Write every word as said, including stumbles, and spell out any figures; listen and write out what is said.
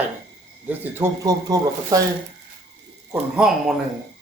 เดี๋ยวสิทุบทุบทุบแล้วก็ใส่ ก้นห้องหม้อหนึ่ง